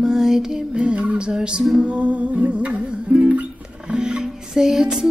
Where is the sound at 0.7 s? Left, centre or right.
Right.